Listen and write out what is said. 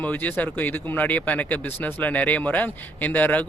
விஜய் சாருக்கும் இதுக்கு முன்னாடியே எனக்கு பிஸ்னஸில் நிறைய முறை இந்த ரகு.